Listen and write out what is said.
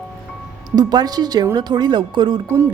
दुपारची जेवणं थोडी लवकर उरकून.